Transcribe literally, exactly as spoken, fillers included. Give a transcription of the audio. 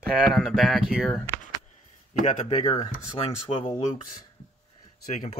Pad on the back here. You got the bigger sling swivel loops, so you can put